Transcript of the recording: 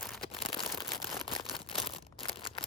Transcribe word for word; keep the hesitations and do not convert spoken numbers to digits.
(no speech)